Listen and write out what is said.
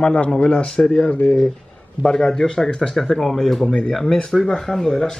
Las novelas serias de Vargas Llosa, que estas que hace como medio comedia. Me estoy bajando de las